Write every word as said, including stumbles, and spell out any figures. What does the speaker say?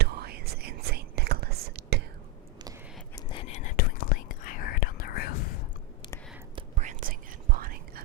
toys and Saint Nicholas too. And then in a twinkling I heard on the roof the prancing and pawing.